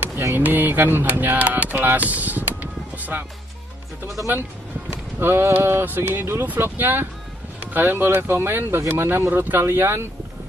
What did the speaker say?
Yang ini kan hanya kelas Osram. Oke, teman-teman, segini dulu vlognya. Kalian boleh komen bagaimana menurut kalian.